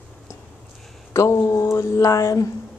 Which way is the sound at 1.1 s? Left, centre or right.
Left.